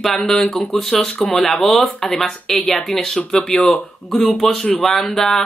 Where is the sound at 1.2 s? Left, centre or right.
Left.